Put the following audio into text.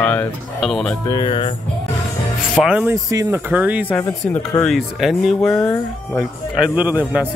Another one right there. Finally seen the Currys. I haven't seen the Currys anywhere. Like, I literally have not seen.